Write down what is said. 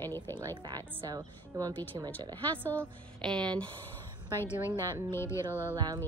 Anything like that. So it won't be too much of a hassle. And by doing that, maybe it'll allow me